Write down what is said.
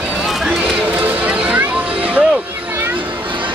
Go!